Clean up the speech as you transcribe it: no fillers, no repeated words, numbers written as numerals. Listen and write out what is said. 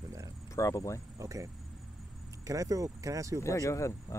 Than that. Probably. Okay. Can I ask you a question? Yeah, go ahead.